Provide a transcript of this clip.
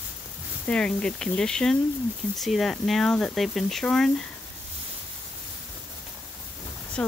They're in good condition. We can see that now that they've been shorn. So